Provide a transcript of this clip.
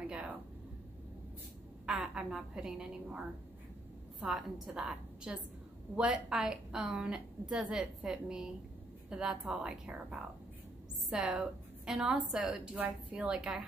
Ago. I'm not putting any more thought into that. Just what I own, does it fit me? That's all I care about. So, and also, do I feel like I